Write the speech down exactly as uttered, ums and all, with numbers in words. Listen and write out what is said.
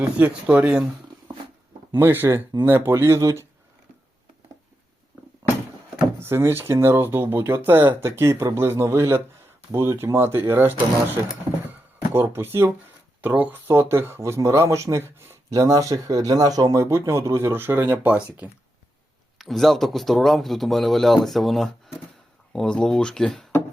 З усіх сторін миші не полізуть, синички не роздовбуть. Оце такий приблизно вигляд будуть мати і решта наших корпусів трьохсотих восьмирамочних для, наших, для нашого майбутнього, друзі, розширення пасіки. Взяв таку стару рамку, тут у мене валялася вона, о, з ловушки.